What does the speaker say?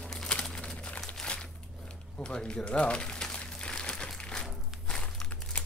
Hope I can get it out.